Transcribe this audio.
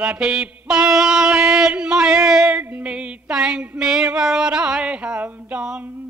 The people all admired me, thanked me for what I have done.